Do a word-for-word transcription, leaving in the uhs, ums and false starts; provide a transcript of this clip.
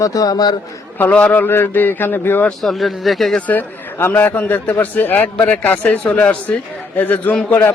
মতো আমার follower already এখানে ভিউয়ার্স অলরেডি দেখে গেছে। আমরা এখন দেখতে পাচ্ছি একবারে কাছেই চলে আসছি। এই যে জুম করে।